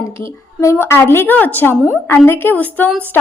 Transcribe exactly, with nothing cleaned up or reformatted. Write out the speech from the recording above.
మేము ఎర్లీగా వచ్చాము, అందుకే ఉత్సవం.